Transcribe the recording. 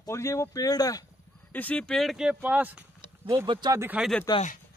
और ये वो पेड़ है, इसी पेड़ के पास वो बच्चा दिखाई देता है।